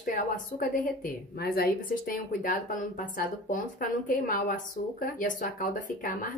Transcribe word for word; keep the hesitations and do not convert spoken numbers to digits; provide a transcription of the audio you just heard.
Esperar o açúcar derreter. Mas aí vocês tenham cuidado para não passar do ponto, para não queimar o açúcar e a sua calda ficar amarga.